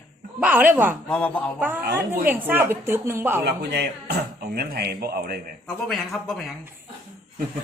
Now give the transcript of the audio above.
บ่เอาเลยบ่ บ่เอาบ่ ป้าดเงินแบ่งเศร้าไปตึบหนึงบ่เอา ผู้หลักผู้ใหญ่ เอาเงินให้บ่เอาได้ไหม เอาบ่ไปหยังครับบ่ไปหยัง